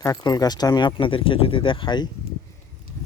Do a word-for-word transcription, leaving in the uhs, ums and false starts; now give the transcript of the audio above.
কাঁকরোল গাছটা আমি আপনাদেরকে যদি দেখাই।